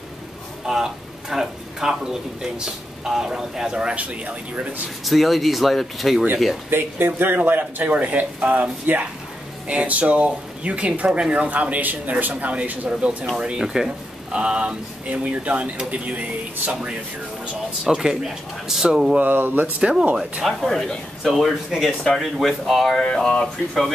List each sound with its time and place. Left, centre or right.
0.7 s speech: centre
3.9 s speech: right
5.0 s speech: centre
6.7 s a man's voice: right; by 11.4 s centre
11.4 s a man's voice: right
17.8 s speech: centre
19.1 s a man's voice: right
19.8 s speech: centre
20.4 s speech: centre
23.0 s speech: centre